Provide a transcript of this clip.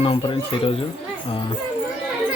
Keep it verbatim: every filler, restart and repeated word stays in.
ఉన్నాం ఫ్రెండ్స్ ఈరోజు. ఆ,